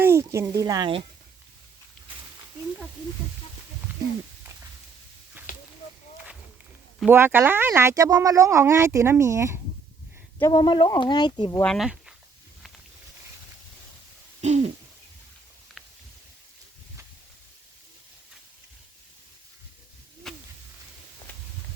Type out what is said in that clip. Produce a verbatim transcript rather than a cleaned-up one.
ยกินดีหลาย กินก็กินจับจับ บัวก็หลายหลายจะบ่มาลงเอาง่ายตินะหมี จะบ่มาลงเอาง่ายติบัวนะ